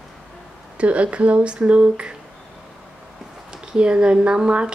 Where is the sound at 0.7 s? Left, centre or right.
Right.